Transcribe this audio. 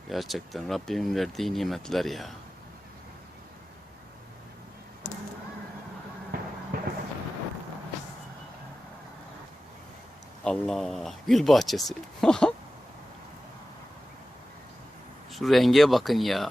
Gerçekten Rabbimin verdiği nimetler ya. Allah, gül bahçesi. Şu renge bakın ya.